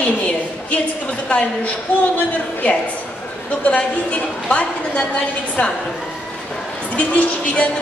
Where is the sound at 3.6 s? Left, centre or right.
Left.